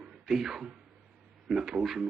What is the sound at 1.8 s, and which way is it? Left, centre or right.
Speech, centre.